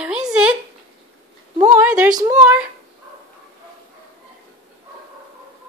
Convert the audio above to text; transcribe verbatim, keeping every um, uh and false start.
Where is it? More, there's more.